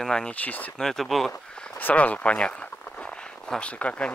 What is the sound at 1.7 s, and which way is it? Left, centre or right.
Speech, left.